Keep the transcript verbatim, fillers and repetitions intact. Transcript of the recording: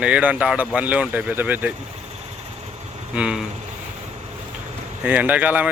ఏడంటే ఆడ బండ్లే ఉంటాయి పెద్ద పెద్ద. ఈ ఎండాకాలం.